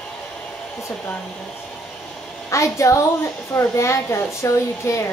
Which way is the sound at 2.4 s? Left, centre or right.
Left.